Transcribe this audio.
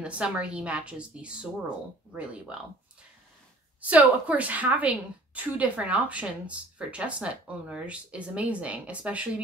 In the summer, he matches the sorrel really well. So, of course, having two different options for chestnut owners is amazing, especially